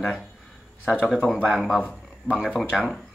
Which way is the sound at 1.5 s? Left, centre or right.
Centre.